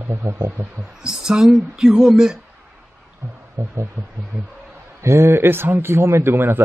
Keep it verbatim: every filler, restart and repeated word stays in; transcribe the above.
三期褒め。へえ、え、三期褒めってごめんなさい。